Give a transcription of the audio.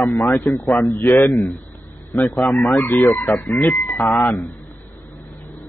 หมายถึงความเย็น ในความหมายเดียวกับนิพพาน